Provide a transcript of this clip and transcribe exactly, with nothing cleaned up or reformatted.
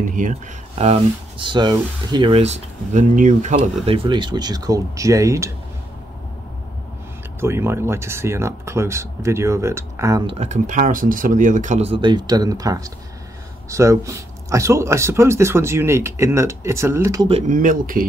In here. Um, so here is the new colour that they've released, which is called Jade. Thought you might like to see an up-close video of it and a comparison to some of the other colours that they've done in the past. So I saw, I suppose this one's unique in that it's a little bit milky.